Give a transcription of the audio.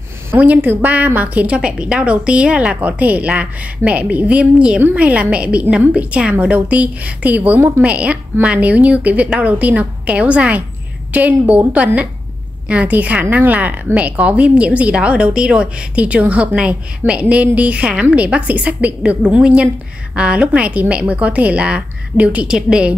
Nguyên nhân thứ ba mà khiến cho mẹ bị đau đầu ti là có thể là mẹ bị viêm nhiễm hay là mẹ bị nấm, bị chàm ở đầu ti. Thì với một mẹ mà nếu như cái việc đau đầu ti nó kéo dài trên 4 tuần á, thì khả năng là mẹ có viêm nhiễm gì đó ở đầu ti rồi. Thì trường hợp này mẹ nên đi khám để bác sĩ xác định được đúng nguyên nhân. Lúc này thì mẹ mới có thể là điều trị triệt để.